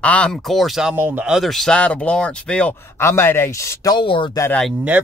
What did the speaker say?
Of course, I'm on the other side of Lawrenceville. I'm at a store that I never